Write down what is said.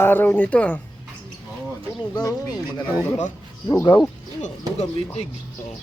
Araw nito ah. Oo, Lugaw, maganda pa. Lugaw. Lugaw, bitig. Oo.